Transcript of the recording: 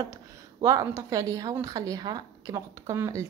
ونطفي عليها ونخليها كما قلت لكم.